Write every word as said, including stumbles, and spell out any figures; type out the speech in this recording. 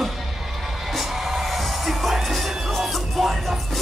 Die Welt sind los und wollen das.